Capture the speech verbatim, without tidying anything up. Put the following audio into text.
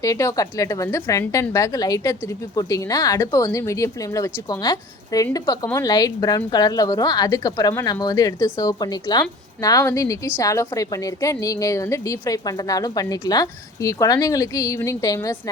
Potato கட்லெட்டை வந்து front and back லைட்டாக திருப்பி போட்டிங்கன்னா அடுப்பை வந்து மீடியம் ஃப்ளேமில் வச்சுக்கோங்க. ரெண்டு பக்கமும் லைட் ப்ரௌன் கலரில் வரும். அதுக்கப்புறமா நம்ம வந்து எடுத்து சர்வ் பண்ணிக்கலாம். நான் வந்து இன்றைக்கி ஷாலோ ஃப்ரை பண்ணியிருக்கேன். நீங்கள் இது வந்து டீப் ஃப்ரை பண்ணுறதுனாலும் பண்ணிக்கலாம். குழந்தைங்களுக்கு ஈவினிங் டைமில்.